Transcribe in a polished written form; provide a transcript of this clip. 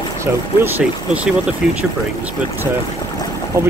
So we'll see. We'll see what the future brings, but obviously.